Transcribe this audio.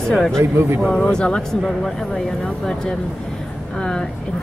Great movie, or Rosa Luxemburg, whatever, you know. But in